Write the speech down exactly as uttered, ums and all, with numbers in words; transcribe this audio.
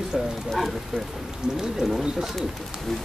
Questa è perfetto. Ma non è novantasette.